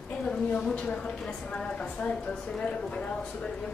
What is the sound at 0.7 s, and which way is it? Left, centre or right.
Speech, left.